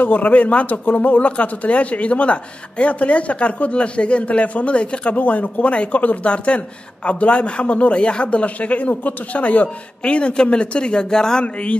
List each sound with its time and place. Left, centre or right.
0.0 s speech: left; by 11.4 s centre